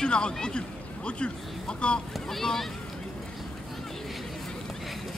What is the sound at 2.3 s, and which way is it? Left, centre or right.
Speech, centre.